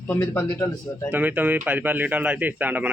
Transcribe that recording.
9-10 లీటర్లు ఇస్తుంది టైం. 9-9, 10-10 లీటర్లు అయితే ఇస్తా అంట.